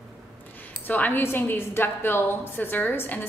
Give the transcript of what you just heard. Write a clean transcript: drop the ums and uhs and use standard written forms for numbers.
So I'm using these duckbill scissors, and